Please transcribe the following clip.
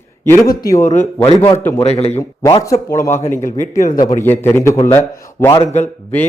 21 வழிபாட்டு முறைகளையும் வாட்ஸ்அப் மூலமாக நீங்கள் வீட்டிலிருந்தபடியே தெரிந்து கொள்ள வாருங்கள்.